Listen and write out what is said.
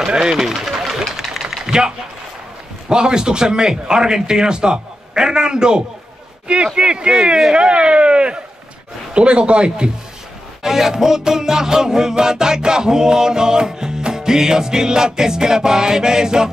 Ei niin. Ja vahvistuksemme Argentiinasta, Hernando. Hei! Tuliko kaikki? Muuttuna on hyvä taikka huonoon. Kioskilla keskellä päivää.